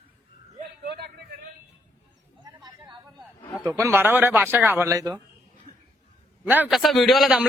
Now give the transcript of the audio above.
तो पण बरोबर आहे, बादशाह घाबरलाय तो. नाही कसा व्हिडिओला दमला.